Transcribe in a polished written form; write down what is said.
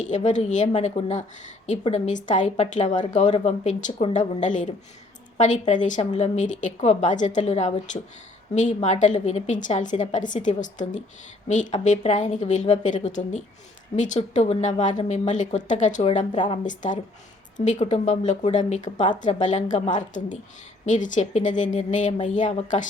ఎవరు ఏమనుకున్నా ఇప్పుడు మీ స్థాయి పట్ల వారు గౌరవం పెంచకుండా ఉండలేరు. పని ప్రదేశంలో మీరు ఎక్కువ బాధ్యతలు రావచ్చు. మీ మాటలు వినిపించాల్సిన పరిస్థితి వస్తుంది. మీ అభిప్రాయానికి విలువ పెరుగుతుంది. మీ చుట్టూ ఉన్న వారు మిమ్మల్ని కొత్తగా చూడడం ప్రారంభిస్తారు. మీ కుటుంబంలో కూడా మీకు పాత్ర బలంగా మారుతుంది. మీరు చెప్పినదే నిర్ణయం అయ్యే అవకాశం.